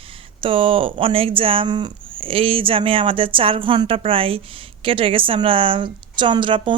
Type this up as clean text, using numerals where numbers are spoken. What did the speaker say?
তো অনেক জ্যাম, এই জ্যামে আমাদের 4 ঘন্টা প্রায় কেটে গেছে। আমরা চন্দ্রা।